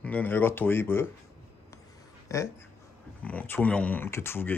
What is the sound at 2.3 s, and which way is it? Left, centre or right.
Speech, centre.